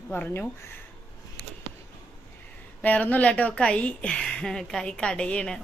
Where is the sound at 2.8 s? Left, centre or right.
Left.